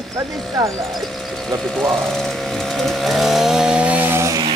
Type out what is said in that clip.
Pas des ça, là. Là, c'est toi.